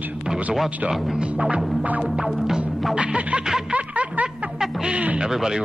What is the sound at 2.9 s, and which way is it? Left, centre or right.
Music, right.